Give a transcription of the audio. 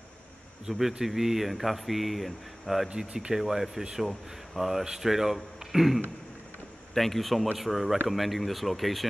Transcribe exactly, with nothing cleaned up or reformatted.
Zubir T V and Kafi and uh, G T K Y Official, uh, straight up, thank you so much for recommending this location.